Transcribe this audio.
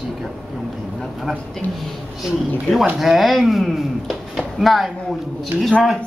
腳用平一係咪？事主雲亭，崖門紫菜。